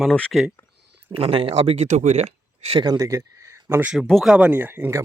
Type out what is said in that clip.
মানুষকে মানে আবেগিত করে সেখান থেকে মানুষের বোকা বানিয়ে ইনকাম।